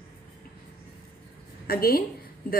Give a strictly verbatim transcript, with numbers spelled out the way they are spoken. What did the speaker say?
Again, the